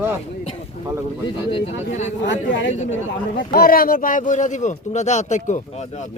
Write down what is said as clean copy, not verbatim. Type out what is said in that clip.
আরে আমার পায়ে বইরা দিব, তোমরা দা তাইকো।